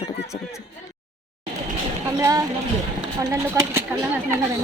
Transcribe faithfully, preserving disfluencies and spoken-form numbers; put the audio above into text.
Photo ইচ্ছা করছে। আমরা অন্যান্য কাজ করলাম, এখন আমরা।